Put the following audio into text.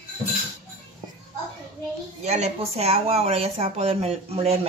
Ya le puse agua, ahora ya se va a poder moler.